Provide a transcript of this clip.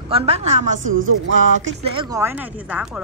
Còn bác nào mà sử dụng kích rễ gói này thì giá của